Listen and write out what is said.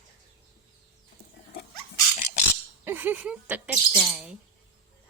ตกใจ